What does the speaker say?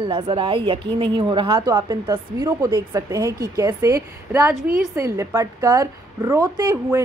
नजर आए। यकीन नहीं हो रहा तो आप इन तस्वीरों को देख सकते हैं कि कैसे राजवीर से लिपटकर रोते हुए।